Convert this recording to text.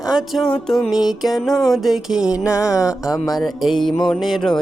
আছো তুমি কেন দেখি না, আমার এই মনের।